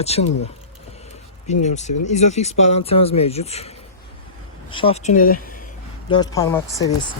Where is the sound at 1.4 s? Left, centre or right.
Centre.